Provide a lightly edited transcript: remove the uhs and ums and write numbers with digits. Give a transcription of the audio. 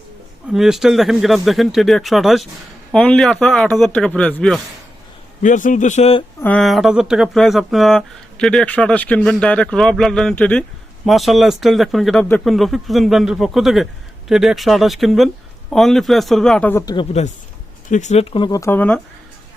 আমি স্টাইল দেখেন, গেটআপ দেখেন, টেডি 128, অনলি 8,000 টাকা প্রাইস। ভিউয়ার্সের উদ্দেশ্যে 8,000 টাকা প্রাইস। আপনারা টেডি 128 কিনবেন, ডাইরেক্ট র ব্লাড লাইনের টেডি। মাশাল্লাহ, স্টাইল দেখবেন, গেটআপ দেখবেন। রফিক প্রেজেন্ট ব্র্যান্ডের পক্ষ থেকে টেডি 128 কিনবেন, অনলি প্রাইস পড়বে 8,000 টাকা price, fixed rate, কোনো কথা হবে না।